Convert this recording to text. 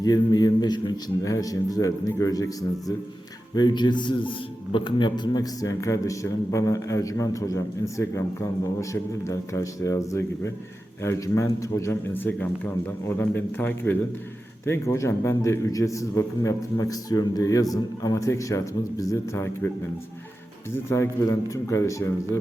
20-25 gün içinde her şeyin düzeldiğini göreceksinizdir. Ve ücretsiz bakım yaptırmak isteyen kardeşlerim bana Ercüment Hocam Instagram kanalından ulaşabilirler. Karşıda yazdığı gibi Ercüment Hocam Instagram kanalından, oradan beni takip edin. Deyin ki hocam ben de ücretsiz bakım yaptırmak istiyorum diye yazın ama tek şartımız bizi takip etmeniz. Bizi takip eden tüm kardeşlerimize